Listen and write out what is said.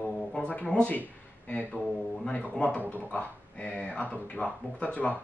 この先ももし、何か困ったこととか、あった時は、僕たちは。